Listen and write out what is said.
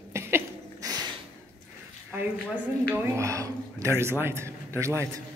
I wasn't going. Wow, there is light. There's light.